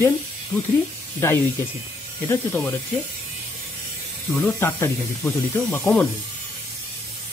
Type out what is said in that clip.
2,3 dioic acid. এটা হচ্ছে তোমার হচ্ছে কি হলো টার্টারিক অ্যাসিড, প্রচলিত বা কমন নেম।